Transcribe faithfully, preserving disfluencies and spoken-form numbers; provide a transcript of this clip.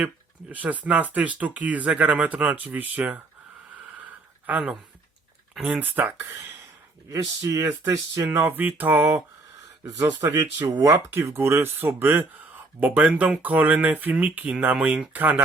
szesnastej sztuki zegara Metron oczywiście. Ano, więc tak. Jeśli jesteście nowi, to zostawiacie łapki w górę, suby, bo będą kolejne filmiki na moim kanale.